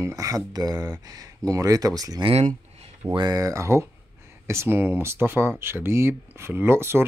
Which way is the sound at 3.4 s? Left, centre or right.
Right.